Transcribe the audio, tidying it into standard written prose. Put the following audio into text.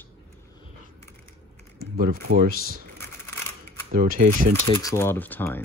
But of course, the rotation takes a lot of time.